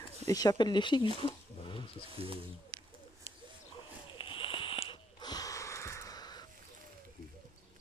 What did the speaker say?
Et qui appelle les flics du coup? Bah ouais, c'est ce que.